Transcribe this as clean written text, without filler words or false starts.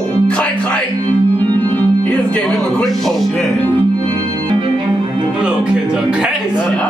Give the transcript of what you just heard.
Clank, clank. He just gave him a quick poke. Shit. The little kids are crazy.